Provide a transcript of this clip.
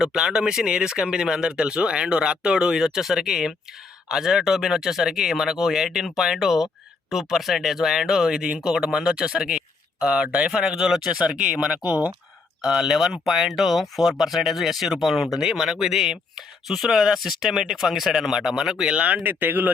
ప్లాంటోమిసిన్ Aries company మీ అందరికి తెలుసు. And రాత్తోడు ఇది వచ్చేసరికి అజాటోబిన్ వచ్చేసరికి మనకు 18.2%. అండ్ ఇది ఇంకొకటి మందు వచ్చేసరికి డైఫెనోక్సోల్ వచ్చేసరికి మనకు 11.4% ఎస్సీ రూపంలో ఉంటుంది. మనకు ఇది చూస్తున్నారు కదా, సిస్టమేటిక్ ఫంగిసైడ్ అనమాట. మనకు ఎలాంటి తెగులు.